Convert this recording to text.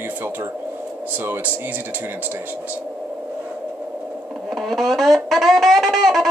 Filter, so it's easy to tune in stations.